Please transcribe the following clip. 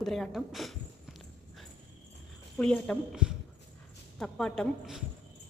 குதிரையாட்டம், புலியாட்டம், தப்பாட்டம்.